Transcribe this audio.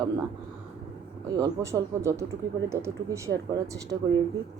না, ওই অল্প স্বল্প যতটুকুই পারি ততটুকুই শেয়ার করার চেষ্টা করি আর কি।